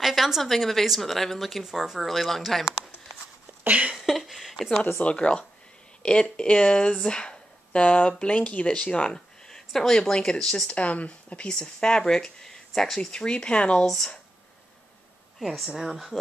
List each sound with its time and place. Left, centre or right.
0.0 s speech: centre
1.6 s speech: centre
2.0 s speech: centre
3.9 s speech: centre
5.0 s speech: left
7.8 s speech: left
9.8 s speech: centre
10.1 s speech: left
10.4 s speech: centre
10.7 s speech: left
11.4 s speech: centre
13.1 s speech: left
13.8 s speech: centre
15.7 s speech: centre